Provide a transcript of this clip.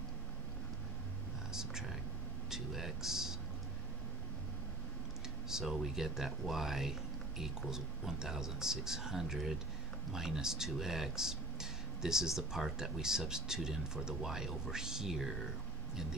Subtract 2x. So we get that y equals 1,600 minus 2x. This is the part that we substitute in for the y over here in the